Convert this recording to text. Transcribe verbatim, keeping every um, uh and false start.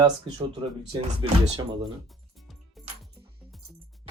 Yaz kış oturabileceğiniz bir yaşam alanı.